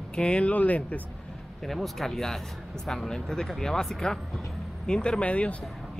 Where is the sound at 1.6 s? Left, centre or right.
Centre.